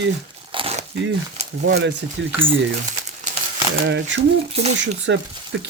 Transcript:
І валяться тільки її. Чому? Тому що це такі.